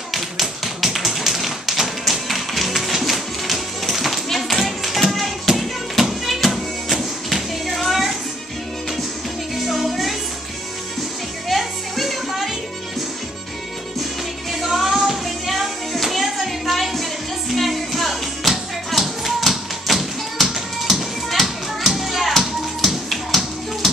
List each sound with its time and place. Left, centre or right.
0.1 s tap: centre
5.5 s music: centre
9.6 s music: centre
11.4 s music: centre
14.5 s music: centre
18.9 s tap: centre
23.0 s music: centre